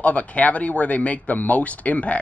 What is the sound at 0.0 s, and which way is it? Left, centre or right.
Speech, left.